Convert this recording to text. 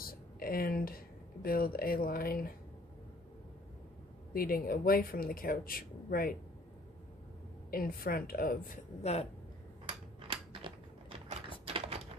And build a line leading away from the couch right in front of that.